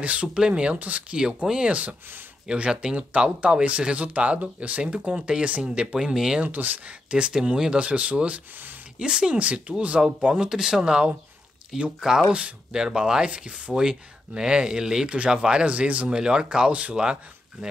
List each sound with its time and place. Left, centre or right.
0.0 s speech: right
1.1 s speech: right
1.7 s speech: right
2.4 s speech: right
6.1 s speech: centre
6.4 s speech: right
6.9 s speech: right
7.8 s speech: right
8.9 s speech: right
9.3 s speech: right
9.9 s speech: right
15.0 s speech: right
16.1 s speech: centre